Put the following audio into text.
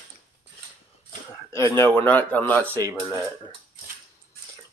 No, we're not. I'm not saving that.